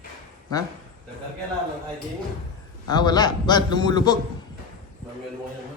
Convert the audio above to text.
Ha? Kailangan ng ID mo. Ah, wala. Ba't lumulubog? Mamaya.